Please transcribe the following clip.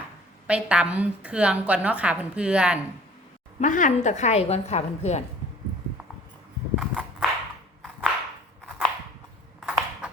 ไปตำเครื่องก่อนเนาะค่ะเพื่อนๆ มาหั่นตะไคร้ก่อนค่ะเพื่อนๆ